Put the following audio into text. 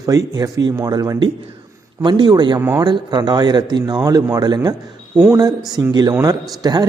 5 FE model வண்டி. வண்டியுடைய model 2004 மாடலுங்க. Owner single owner.